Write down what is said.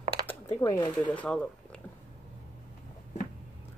I think we're gonna do this all over again.